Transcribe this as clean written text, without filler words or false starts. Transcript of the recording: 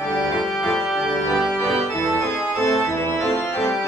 (no speech)